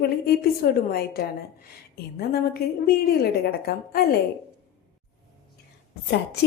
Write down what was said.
എപ്പിസോഡുമായിട്ടാണ്. എന്നാൽ നമുക്ക് വീഡിയോയിലോട്ട് കിടക്കാം അല്ലേ? സച്ചി.